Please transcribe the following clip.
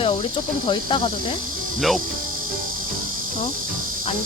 우리 조금 더 있다 가도 돼? Nope. 어? 안.